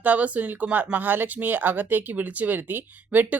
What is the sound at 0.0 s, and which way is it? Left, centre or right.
Speech, centre.